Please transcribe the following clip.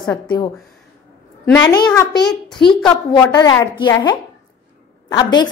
सकते हो। मैंने यहाँ पे 3 cup water add किया है, आप देख।